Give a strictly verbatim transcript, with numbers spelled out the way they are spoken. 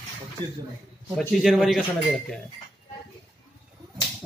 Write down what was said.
पच्चीस जनवरी का समय दे रखा है।